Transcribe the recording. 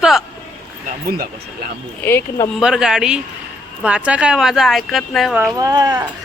लांबून दाखवा सर, लांबून. एक नंबर गाडी. भाचा काय माझा ऐकत नाही बाबा.